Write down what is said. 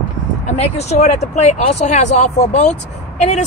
I'm making sure that the plate also has all four bolts and it is